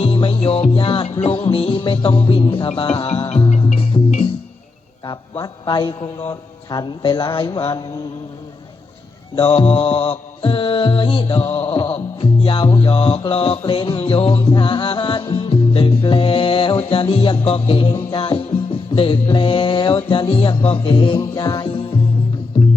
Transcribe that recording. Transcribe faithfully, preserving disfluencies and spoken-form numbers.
ไม่โยมญาติพรุ่งนี้ไม่ต้องบิณฑบาต กลับวัดไปคงนอนฉันไปหลายวัน ดอกเอ้ยดอกเยาหยอกลอกเล่นโยมฉัน ดึกแล้วจะเรียกก็เกรงใจ ดึกแล้วจะเรียกก็เกรงใจ